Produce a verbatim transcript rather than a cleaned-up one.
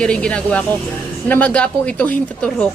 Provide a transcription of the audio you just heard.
Yung ginagawa ko. Namaga po ito yung tuturok.